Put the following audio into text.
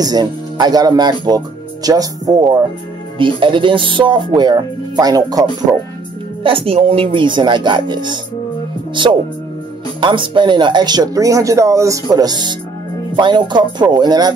Reason I got a MacBook just for the editing software, Final Cut Pro. That's the only reason I got this. So I'm spending an extra $300 for the Final Cut Pro, and then I